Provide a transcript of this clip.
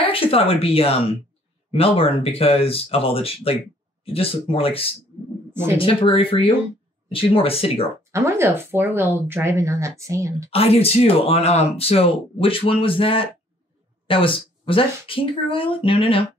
I actually thought it would be Melbourne because of all the, like, it just looked more like more contemporary for you. And she's more of a city girl. I want to go four-wheel driving on that sand. I do too. On so which one was that? That was that Kangaroo Island? No.